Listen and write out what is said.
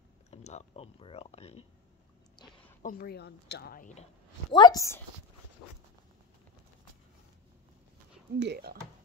I'm not Umbreon. Umbreon died. What? Yeah.